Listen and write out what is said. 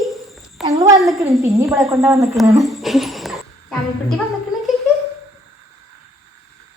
ഞങ്ങൾ വന്നിക്കണ്, പിന്നെ ഇവിടെ കൊണ്ടാ വന്നിക്കണ. യാമിക്കുട്ടി വന്നിക്കണ കേക്ക്.